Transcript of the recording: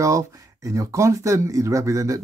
12, and your constant is represented